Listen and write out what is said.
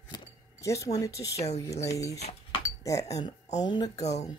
Just wanted to show you, ladies, that an on-the-go.